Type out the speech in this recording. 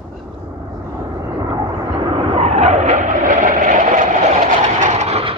(no speech)